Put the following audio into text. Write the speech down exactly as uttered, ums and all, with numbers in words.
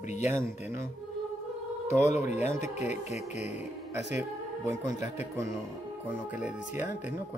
Brillante, ¿no? Todo lo brillante que, que, que hace buen contraste con lo, con lo que les decía antes, ¿no?